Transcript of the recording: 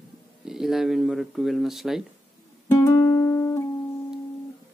11बाट 12मा slide.